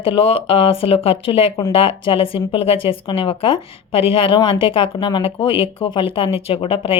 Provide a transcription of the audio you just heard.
అసలు ఖర్చు లేకుండా చాలా సింపుల్గా చేసుకునే ఒక పరిహారం. అంతేకాకుండా మనకు ఎక్కువ ఫలితాన్ని ఇచ్చే కూడా.